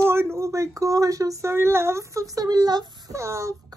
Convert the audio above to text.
Oh my gosh, I'm sorry, love. I'm sorry, love. Oh,